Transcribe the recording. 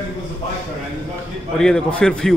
और ये देखो फिर व्यू।